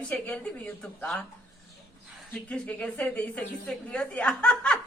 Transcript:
Bir şey geldi mi YouTube'da? Keşke gelseydi ise gitsek diyordu ya.